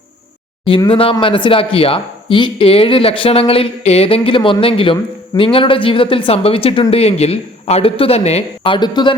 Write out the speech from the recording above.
ഇന്ന് നാം മനസ്സിലാക്കിയ ഈ 7 ലക്ഷണങ്ങളിൽ ഏതെങ്കിലും ഒന്നെങ്കിലും നിങ്ങളുടെ ജീവിതത്തിൽ സംഭവിച്ചിട്ടുണ്ട് എങ്കിൽ അടുത്തുതന്നെ.